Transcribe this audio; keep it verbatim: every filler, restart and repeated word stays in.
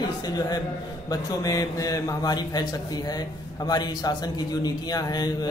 इससे जो है बच्चों में महामारी फैल सकती है। हमारी शासन की जो नीतियां हैं।